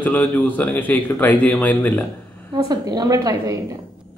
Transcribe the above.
Juice അല്ലെങ്കിൽ shake try ചെയ്യുമായിരുന്നില്ല. ആ സത്യം, നമ്മൾ ട്രൈ ചെയ്യില്ല.